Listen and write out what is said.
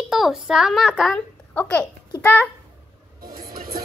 Itu sama kan? Oke, kita.